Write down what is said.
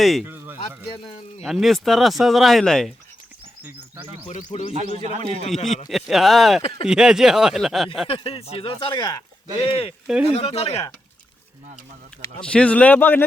आणि नुसता रस्साच राहिलाय. परत पुढे शिजवशील म्हणजे काम करणार. हा, या जेवायला. शिजव चाल का? ए, शिजव चाल का? शिजलंय बघ.